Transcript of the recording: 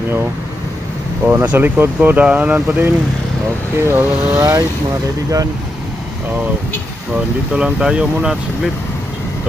Nyo. Oh, nasa likod ko, daanan pa din. Okay, alright mga kaibigan. Oh, dito lang tayo muna saglit.